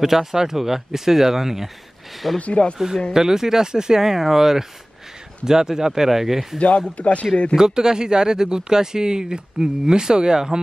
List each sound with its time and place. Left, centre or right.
0.0 s speech: centre
2.3 s speech: left
3.1 s speech: centre
7.0 s speech: left
7.5 s speech: right